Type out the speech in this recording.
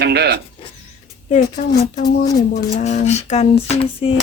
นำเด้อ เลขทั้งหมดทั้งมวลในบนล่างกัน44